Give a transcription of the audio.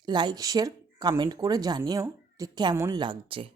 Like, share, comment করে জানিও যে কেমন লাগছে।